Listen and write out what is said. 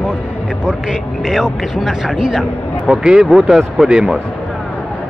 Es porque veo que es una salida. ¿Por qué votas Podemos?